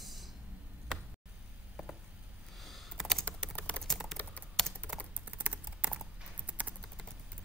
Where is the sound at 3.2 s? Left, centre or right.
Left.